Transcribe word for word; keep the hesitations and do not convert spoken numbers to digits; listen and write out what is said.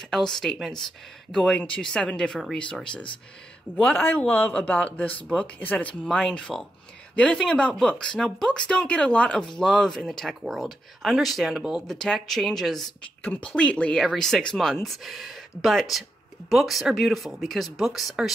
Else statements going to seven different resources. What I love about this book is that it's mindful. The other thing about books, now books don't get a lot of love in the tech world. Understandable, the tech changes completely every six months, but books are beautiful because books are